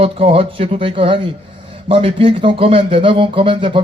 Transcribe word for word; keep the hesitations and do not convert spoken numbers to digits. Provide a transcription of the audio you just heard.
Chodźcie tutaj, kochani. Mamy piękną komendę, nową komendę.